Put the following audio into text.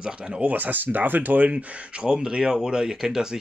Sagt einer, oh, was hast du denn da für einen tollen Schraubendreher? Oder ihr kennt das.